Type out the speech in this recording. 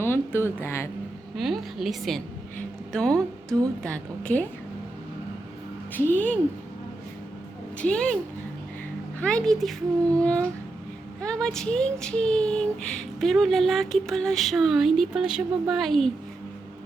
Don't do that. Hmm? Listen. Don't do that, okay? Ching! Ching! Hi, beautiful! Hama, Ching Ching! Pero lalaki pala siya. Hindi pala siya babae.